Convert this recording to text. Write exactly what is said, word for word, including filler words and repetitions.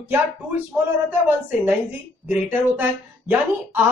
क्या to smaller होता है वन से? नहीं जी, ग्रेटर होता है। यानी।